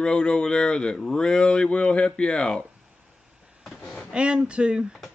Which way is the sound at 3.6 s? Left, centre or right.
Centre.